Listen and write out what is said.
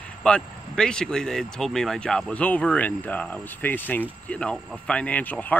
But basically, they had told me my job was over, and I was facing, you know, a financial hard.